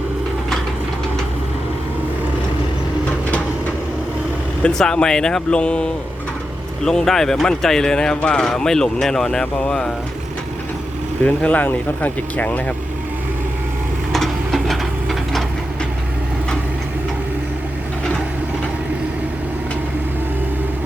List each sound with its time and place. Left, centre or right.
4.6 s speech: centre
11.3 s speech: left
14.1 s a sound: centre